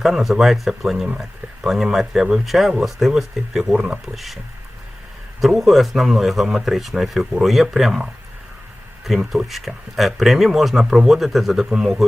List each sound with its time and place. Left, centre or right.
0.0 s speech: centre
4.0 s speech: centre
5.4 s speech: centre